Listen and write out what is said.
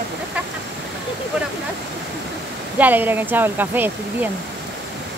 Ya le hubieran echado el café, estoy viendo.